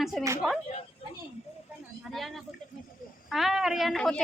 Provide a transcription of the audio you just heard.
Swimming pool? Ariana Hotel. Ah, Ariana Hotel.